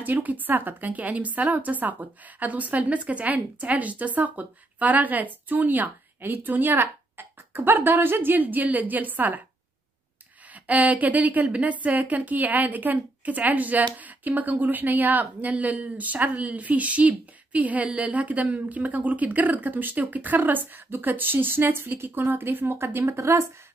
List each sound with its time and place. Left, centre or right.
0.0 s speech: right
10.5 s speech: right